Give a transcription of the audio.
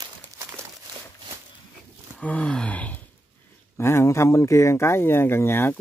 Nãy thăm bên kia cái gần nhà.